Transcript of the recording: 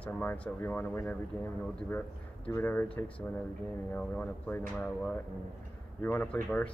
Our mindset, we want to win every game, and we'll do whatever it takes to win every game. You know, we want to play no matter what, and we want to play varsity.